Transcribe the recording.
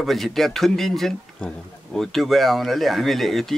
पछि त्यहाँ थुनिदिन्छन्। हो, त्यो भए हुनाले हामीले यति।